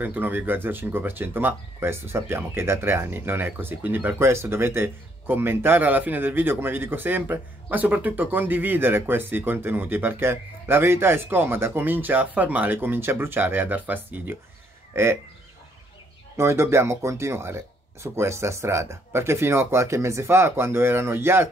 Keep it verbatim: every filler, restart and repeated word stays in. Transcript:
trentuno virgola zero cinque per cento, ma questo sappiamo che da tre anni non è così. Quindi per questo dovete commentare alla fine del video, come vi dico sempre, ma soprattutto condividere questi contenuti, perché la verità è scomoda, comincia a far male, comincia a bruciare e a dar fastidio, e noi dobbiamo continuare su questa strada, perché fino a qualche mese fa, quando erano gli altri